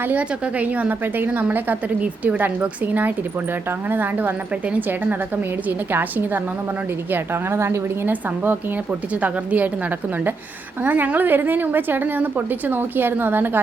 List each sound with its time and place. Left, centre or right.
0.0 s a woman's voice: centre
8.1 s a woman's voice: centre
10.8 s a woman's voice: right